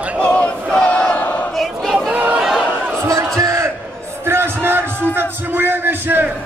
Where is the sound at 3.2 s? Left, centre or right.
Right.